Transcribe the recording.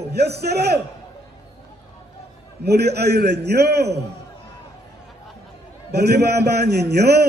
Yes, sir. Muli aire nnyo, muli b'amaanyi nnyo.